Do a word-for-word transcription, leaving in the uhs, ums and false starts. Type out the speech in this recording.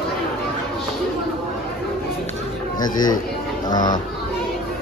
यहाँ चाहिँ।